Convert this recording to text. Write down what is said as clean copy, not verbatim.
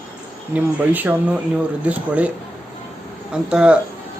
ನಿಮ್ಮ ಭವಿಷ್ಯವನ್ನು ನೀವು ವೃದ್ಧಿಸ್ಕೊಳ್ಳಿ ಅಂತ.